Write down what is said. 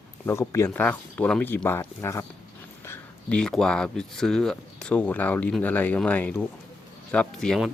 เราก็เปลี่ยนซะตัวละไม่กี่บาทนะครับ ดีกว่าไปซื้อโซ่ราวลิ้นอะไรก็ไม่รู้ ซับเสียงมัน